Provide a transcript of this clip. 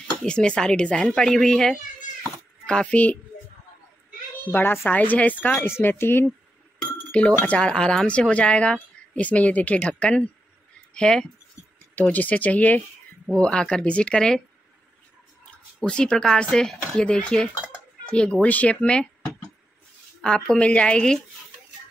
इसमें सारी डिज़ाइन पड़ी हुई है। काफ़ी बड़ा साइज है इसका। इसमें 3 किलो अचार आराम से हो जाएगा। इसमें ये देखिए ढक्कन है, तो जिसे चाहिए वो आकर विज़िट करें। उसी प्रकार से ये देखिए, ये गोल शेप में आपको मिल जाएगी।